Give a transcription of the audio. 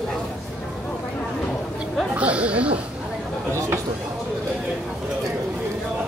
Is this one?